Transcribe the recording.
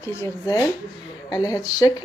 كيجي غزال على هذا الشكل.